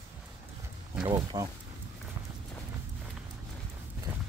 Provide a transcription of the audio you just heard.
Cái bột không?